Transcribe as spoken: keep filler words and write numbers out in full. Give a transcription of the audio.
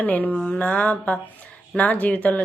నేను నా ప నా జీవితంలో.